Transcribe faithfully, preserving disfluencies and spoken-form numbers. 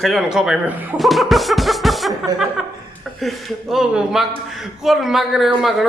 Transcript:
ขย้อนเข้าไปไหม โอ้มักคนมักกันเลยมักกัน.